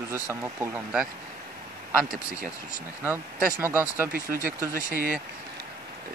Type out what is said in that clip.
Którzy są o poglądach antypsychiatrycznych. No też mogą wstąpić ludzie, którzy się